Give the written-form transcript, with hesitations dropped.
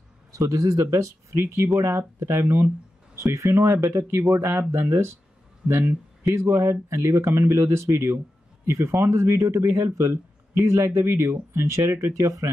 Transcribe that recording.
So this is the best free keyboard app that I've known. So if you know a better keyboard app than this, then please go ahead and leave a comment below this video. If you found this video to be helpful, please like the video and share it with your friends.